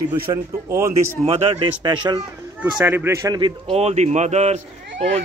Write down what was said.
Contribution to all this Mother Day special to celebration with all the mothers, all.